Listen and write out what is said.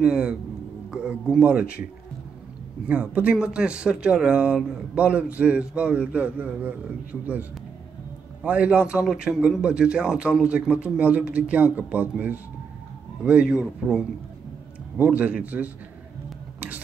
Գումարը չի։ Հա, պետք է մտնես սրճարան, բարև ձեզ, բարև, դա, դա, դա։ Հա, էլ անծանոթ չեմ գնում, բայց եթե անծանոթ եք մտնում, մի հատ էլ պետք է կյանքը պատմես, where you're from, որտեղից ես։